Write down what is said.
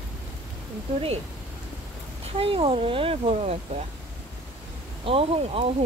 은돌이 타이거를 보러 갈 거야. 어흥 어흥.